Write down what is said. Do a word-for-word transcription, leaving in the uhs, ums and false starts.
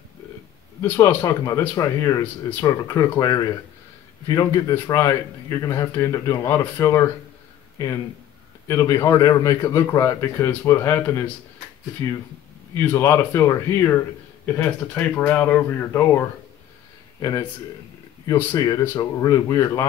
This is what I was talking about. This right here is, is sort of a critical area. If you don't get this right, you're gonna have to end up doing a lot of filler, and it'll be hard to ever make it look right, because what will happen is if you use a lot of filler here, it has to taper out over your door, and it's, you'll see it, it's a really weird line.